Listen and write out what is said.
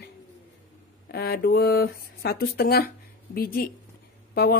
1.5 biji bawang.